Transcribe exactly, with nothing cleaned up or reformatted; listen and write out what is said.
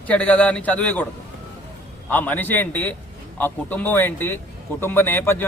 ఇచ్చాడు కదా అని చదివేయకూడదు. ఆ మనిషి ఏంటి, ఆ కుటుంబం ఏంటి, కుటుంబ నేపథ్యం.